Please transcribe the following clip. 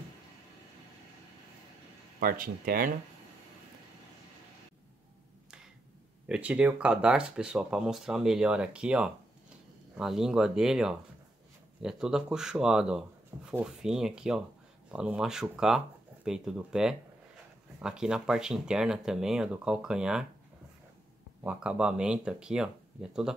Parte interna. Eu tirei o cadarço, pessoal, para mostrar melhor aqui, ó. A língua dele, ó. Ele é todo acolchoado, ó. Fofinho aqui, ó. Para não machucar o peito do pé. Aqui na parte interna também, ó, do calcanhar. O acabamento aqui, ó. Ele é todo